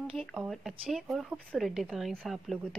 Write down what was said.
और अच्छे और खूबसूरत डिज़ाइन आप लोगों तक।